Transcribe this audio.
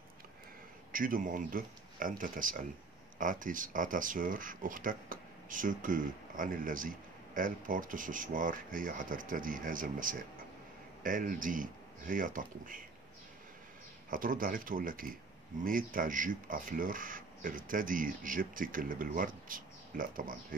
Tu demandes، أنت تسأل، à ta sœur، أختك، ce que، عن الذي، elle porte ce soir، هي هترتدي هذا المساء. Elle dit، هي تقول. هترد عليك تقول لك إيه؟ Mets ta jupe à fleurs، ارتدي جيبتك اللي بالورد. لا طبعا. هي.